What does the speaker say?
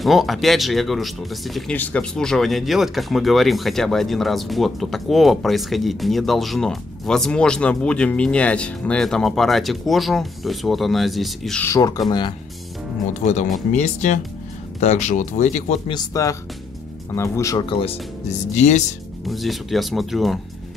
Но опять же я говорю, что вот если техническое обслуживание делать, как мы говорим, хотя бы один раз в год, то такого происходить не должно. Возможно, будем менять на этом аппарате кожу. То есть вот она здесь исшорканная вот в этом вот месте. Также вот в этих вот местах она вышаркалась здесь. Вот здесь вот я смотрю,